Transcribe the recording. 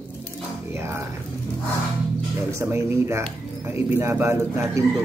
Ayan. Dahil sa Maynila, ang ibinabalot natin doon.